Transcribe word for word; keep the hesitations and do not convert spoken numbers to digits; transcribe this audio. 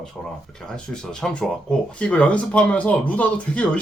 저랑 이렇게 할 수 있어서 참 좋았고, 이거 연습하면서 루다도 되게 열심히.